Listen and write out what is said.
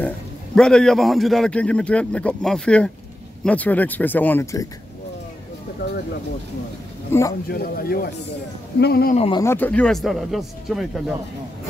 Brother, you have $100 can give me to help make up my fare? Knutsford Express I want to take. Just take a regular bus, man. No. $100 US. No, man, not US dollar, just Jamaican dollar. No.